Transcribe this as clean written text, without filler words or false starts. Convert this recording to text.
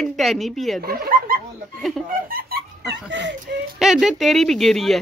टहनी भी है इधर, इधर तेरी भी गिरी है।